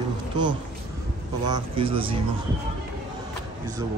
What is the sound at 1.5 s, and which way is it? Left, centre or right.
Speech, centre.